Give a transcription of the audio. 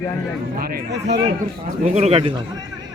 কোনো গাড়ি।